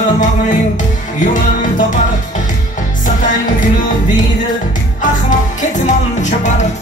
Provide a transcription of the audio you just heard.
Yo'lini topar, Satan kulib deydi, ahmoq ketmon chopar.